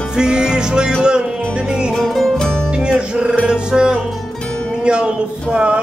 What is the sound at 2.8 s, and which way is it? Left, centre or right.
Music, centre.